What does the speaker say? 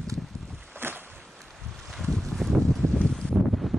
(no speech)